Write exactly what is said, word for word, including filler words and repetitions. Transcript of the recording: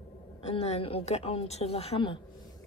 And then we'll get on to the hammer.